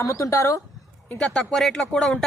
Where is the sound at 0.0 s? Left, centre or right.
Left.